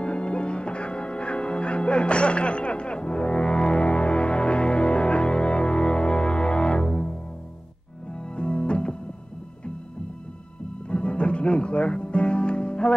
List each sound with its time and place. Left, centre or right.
0.0 s music: left
10.9 s music: left